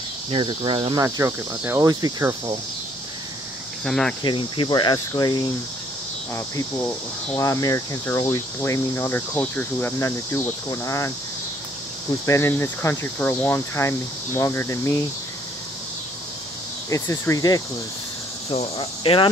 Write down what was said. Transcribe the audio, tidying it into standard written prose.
Near the garage. I'm not joking about that. Always be careful. Because I'm not kidding. People are escalating. A lot of Americans are always blaming other cultures who have nothing to do with what's going on. Who's been in this country for a long time, longer than me. It's just ridiculous. So, and I'm